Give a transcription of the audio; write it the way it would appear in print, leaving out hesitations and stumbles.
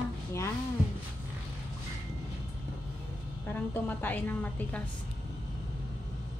Yan. Parang tumatay ng matigas.